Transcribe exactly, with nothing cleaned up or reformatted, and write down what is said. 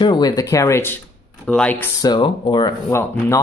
With the carriage like so, or well, not.